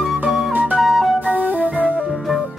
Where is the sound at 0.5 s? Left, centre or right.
Right.